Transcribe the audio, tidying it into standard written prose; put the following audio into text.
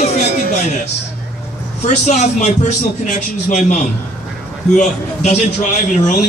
Affected by this. First off, my personal connection is my mom, who doesn't drive and her only